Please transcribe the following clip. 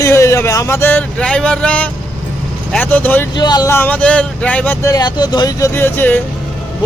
হয়ে যাবে। আমাদের ড্রাইভাররা এত ধৈর্য, আল্লাহ আমাদের ড্রাইভারদের এত ধৈর্য দিয়েছে।